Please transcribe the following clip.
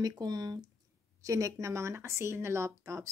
Kong chinek na mga naka-sale na laptops.